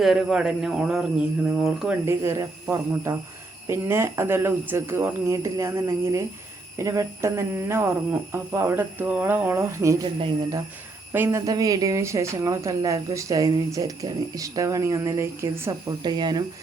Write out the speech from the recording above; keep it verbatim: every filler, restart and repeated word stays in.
കയറി പാടന്നെ ഓൾ ഉറങ്ങിയിരിക്കണ്. ഓൾക്ക് വണ്ടി കയറി അപ്പം ഉറങ്ങും കേട്ടോ. പിന്നെ അതല്ല, ഉച്ചക്ക് ഉറങ്ങിയിട്ടില്ല എന്നുണ്ടെങ്കിൽ പിന്നെ പെട്ടെന്ന് തന്നെ ഉറങ്ങും. അപ്പോൾ അവിടെ എത്തുവോളം ഓൾ ഉറങ്ങിയിട്ടുണ്ടായിരുന്നു കേട്ടോ. അപ്പോൾ ഇന്നത്തെ വീഡിയോ വിശേഷങ്ങളൊക്കെ എല്ലാവർക്കും ഇഷ്ടമായി എന്ന് വിചാരിക്കുകയാണ്. ഇഷ്ടമാണെങ്കിൽ ഒന്ന് ലൈക്ക് ചെയ്ത് സപ്പോർട്ട് ചെയ്യാനും.